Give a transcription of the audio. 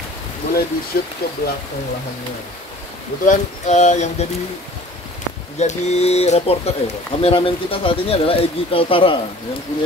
Boleh di shoot ke belakang lahannya. Kebetulan yang jadi reporter, kameramen kita saat ini adalah Egy Kaltara yang punya.